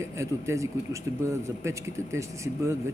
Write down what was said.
Ето тези, които ще бъдат за печките, те ще си бъдат вече.